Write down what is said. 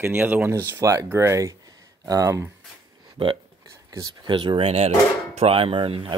and the other one is flat gray. But just because we ran out of primer and I